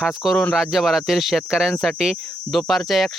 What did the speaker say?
खास करून राज्यभरातील शेतकऱ्यांसाठी दुपारच्या एक.